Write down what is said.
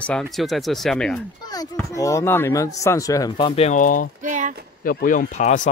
山就在这下面啊。哦，那你们上学很方便哦。对呀。又不用爬山。